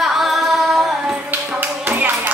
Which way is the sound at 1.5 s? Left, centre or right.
Right.